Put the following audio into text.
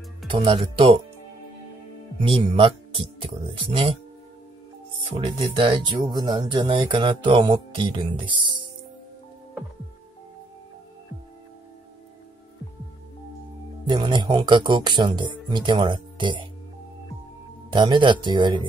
となると、明末期ってことですね。それで大丈夫なんじゃないかなとは思っているんです。でもね、本格オークションで見てもらって、ダメだと言われる。